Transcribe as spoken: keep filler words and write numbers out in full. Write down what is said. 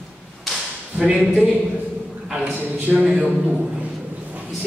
Frente a las elecciones de octubre. Y se